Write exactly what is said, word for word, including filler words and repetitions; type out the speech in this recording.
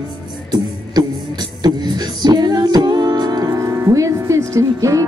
Si el amor with distant gates.